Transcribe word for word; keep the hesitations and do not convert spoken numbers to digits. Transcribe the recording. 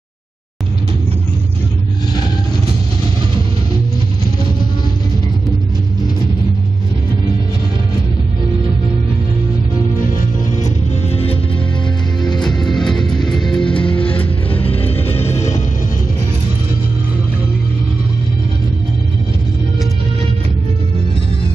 (no speech)